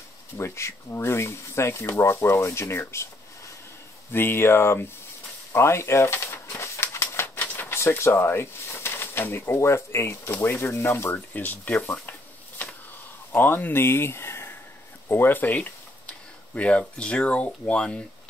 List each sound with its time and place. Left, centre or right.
0.4 s speech: left
4.1 s speech: left
6.6 s a sound: left
7.3 s a sound: left
7.8 s speech: left
11.3 s speech: left
11.8 s speech: left
13.3 s speech: left